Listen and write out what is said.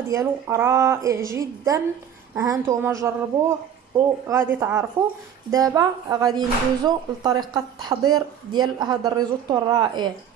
ديالو رائع جدا، ها نتوما جربوه وغادي تعرفوا. دابا غادي ندوزو لطريقه التحضير ديال هذا الريزوتو الرائع.